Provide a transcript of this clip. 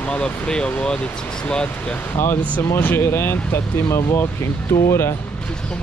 Malo frio vodice, slatke. A ovdje se može i rentat, ima walking ture.